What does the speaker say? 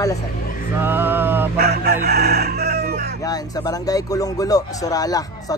Sir? Sa Barangay Kulong. Yan, sa Barangay Kulunggulo, Surallah.